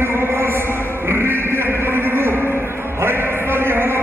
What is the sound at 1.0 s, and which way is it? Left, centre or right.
Music, right.